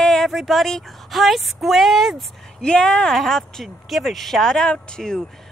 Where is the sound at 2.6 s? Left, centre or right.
Left.